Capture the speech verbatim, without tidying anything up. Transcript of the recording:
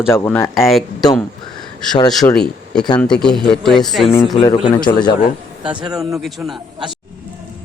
যাব না, একদম সরাসরি এখান থেকে হেঁটে সুইমিং পুলের ওখানে চলে যাব। তাছাড়া অন্য কিছু না।